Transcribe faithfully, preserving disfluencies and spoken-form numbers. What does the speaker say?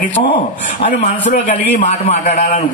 అని మనసులో కలిగి మాట మాట్లాడాలను.